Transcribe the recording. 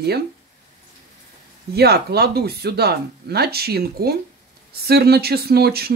Я кладу сюда начинку сырно-чесночную.